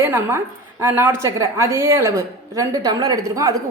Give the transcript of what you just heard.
நம்ம நாட்டு சர்க்கரை அதே அளவு 2 டம்ளர் எடுத்துருக்கோம். அதுக்கு